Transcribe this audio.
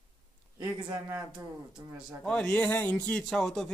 एक जाना तो तुम ऐसा करो। और ये है, इनकी इच्छा हो तो फिर।